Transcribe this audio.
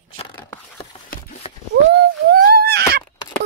Woo, woo.